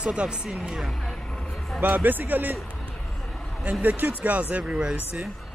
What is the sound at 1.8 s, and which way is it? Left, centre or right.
Speech, right.